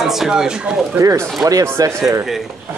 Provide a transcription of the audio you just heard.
Pierce, why do you have sex hair?